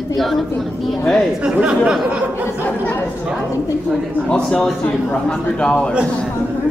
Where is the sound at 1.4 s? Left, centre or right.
Centre.